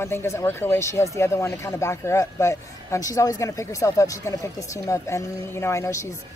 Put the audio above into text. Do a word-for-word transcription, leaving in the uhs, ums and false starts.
One thing doesn't work her way, she has the other one to kind of back her up. But um, she's always gonna pick herself up. She's gonna pick this team up. And, you know, I know she's